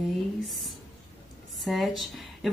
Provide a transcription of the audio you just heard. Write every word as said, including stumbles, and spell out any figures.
Seis, sete. Eu